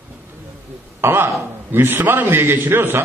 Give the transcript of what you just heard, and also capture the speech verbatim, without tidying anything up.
Ama Müslümanım diye geçiniyorsan